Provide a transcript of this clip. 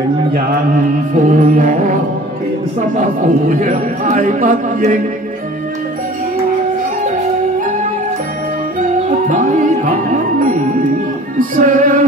人負我，變心啊扶弱太不應，太不應。相。